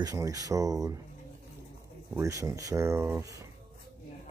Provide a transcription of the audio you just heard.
Recently sold, recent sales.